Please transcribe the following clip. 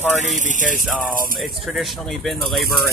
Party because it's traditionally been the labor.